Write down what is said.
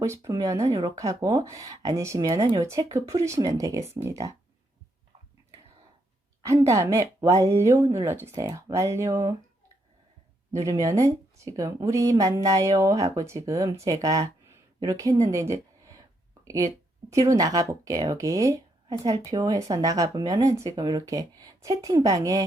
싶으면은 이렇게 하고 아니시면은 요 체크 풀으시면 되겠습니다. 한 다음에 완료 눌러주세요. 완료 누르면은 지금 우리 만나요 하고 지금 제가 이렇게 했는데 이제 이게 뒤로 나가 볼게요. 여기 화살표 해서 나가 보면은 지금 이렇게 채팅방에.